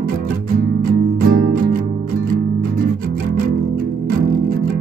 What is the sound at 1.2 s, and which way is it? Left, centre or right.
Music, right.